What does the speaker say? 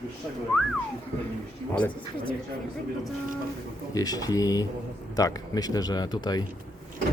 Ale jeśli tak, myślę, że tutaj.